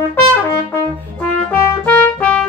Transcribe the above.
(no speech)